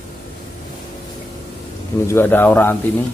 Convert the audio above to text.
Ini juga ada Aura Antini.